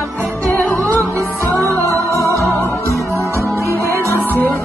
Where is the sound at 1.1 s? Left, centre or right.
Right.